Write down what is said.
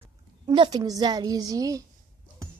Nothing's that easy.